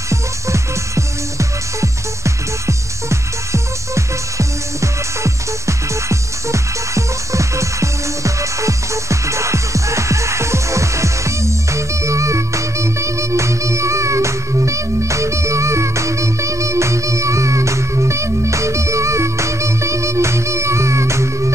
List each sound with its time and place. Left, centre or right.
0.1 s music: right